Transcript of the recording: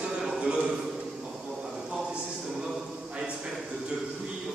Level of the level, at the party system level, I expect the degree of